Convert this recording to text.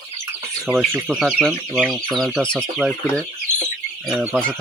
সবাই সুস্থ থাকবেন এবং চ্যানেলটা সাবস্ক্রাইব করে পাশে।